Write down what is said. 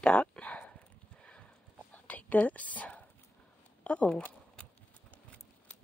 That. I'll take this. Oh.